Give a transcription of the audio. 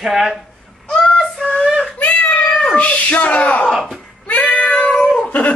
Cat. Awesome! Meow! Shut up! Meow!